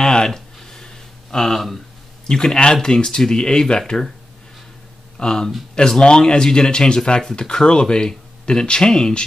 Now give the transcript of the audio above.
Add things to the A vector as long as you didn't change the fact that the curl of A didn't change.